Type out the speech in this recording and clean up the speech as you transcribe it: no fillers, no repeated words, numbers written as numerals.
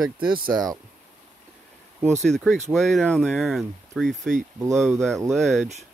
Check this out. Well, see, the creek's way down there and 3 feet below that ledge.